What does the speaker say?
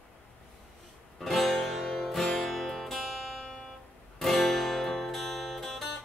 (no speech)